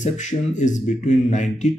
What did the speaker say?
Reception is between 90